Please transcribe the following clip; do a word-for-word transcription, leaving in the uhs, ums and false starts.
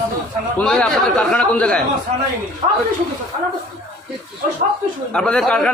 কোন জায়গায় আপনাদের কারখানা? কোন জায়গায় আপনাদের কারখানা?